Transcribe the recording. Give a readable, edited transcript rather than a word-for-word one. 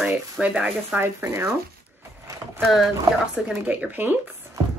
My bag aside for now. You're also going to get your paints.